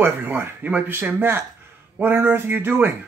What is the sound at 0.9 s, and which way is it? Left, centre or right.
Speech, right.